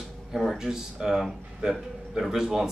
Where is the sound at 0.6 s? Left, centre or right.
Centre.